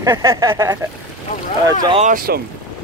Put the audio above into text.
That's awesome.